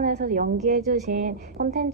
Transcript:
에서 연기해주신 콘텐츠.